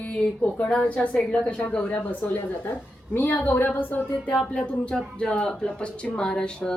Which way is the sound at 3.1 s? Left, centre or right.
Left.